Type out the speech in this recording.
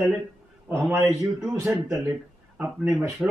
और हमारे यूट्यूब से मुतल्लिक अपने मशवरों।